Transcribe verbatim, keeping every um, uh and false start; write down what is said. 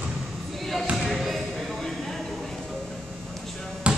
You need a chair?